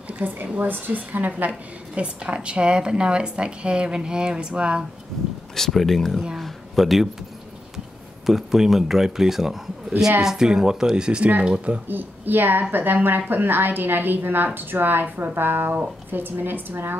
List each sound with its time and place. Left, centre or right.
0.2 s a woman's voice: right
2.0 s speech: right
5.6 s speech: centre
8.3 s speech: centre
11.9 s a woman's voice: right